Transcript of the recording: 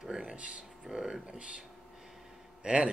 Very nice. Very nice. And